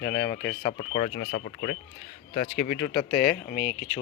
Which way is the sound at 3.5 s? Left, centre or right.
Left.